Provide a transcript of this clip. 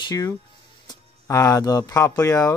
The Popplio